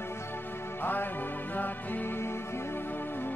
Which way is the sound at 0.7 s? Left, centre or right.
Left.